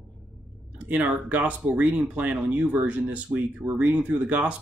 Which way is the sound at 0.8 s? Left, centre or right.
Right.